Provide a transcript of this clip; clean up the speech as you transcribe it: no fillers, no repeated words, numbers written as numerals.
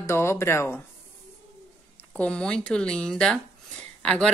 Dobra, ó. Ficou muito linda. Agora,